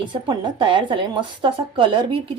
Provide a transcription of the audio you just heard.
असं फंड तयार झालं. मस्त असा कलर बी किती.